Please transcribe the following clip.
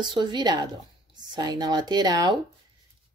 A sua virada, ó. Sai na lateral,